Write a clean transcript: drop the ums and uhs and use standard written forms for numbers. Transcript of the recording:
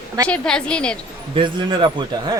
সে ভ্যাসলিনের। বেজলিনের আপু এটা, হ্যাঁ।